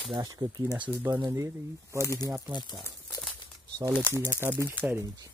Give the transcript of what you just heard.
Drástico aqui nessas bananeiras e pode vir a plantar. O solo aqui já tá bem diferente.